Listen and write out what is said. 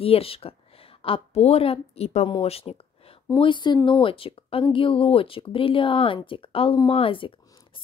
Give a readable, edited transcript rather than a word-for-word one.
Поддержка, опора и помощник. Мой сыночек, ангелочек, бриллиантик, алмазик.